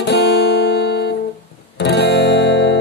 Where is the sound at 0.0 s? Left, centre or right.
Left.